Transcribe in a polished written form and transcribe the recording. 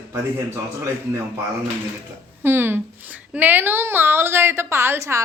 15 సంవత్సరాలు అవుతుందేమో పాలన్నం తిని ఇట్లా. నేను మామూలుగా అయితే పాలు చాలా.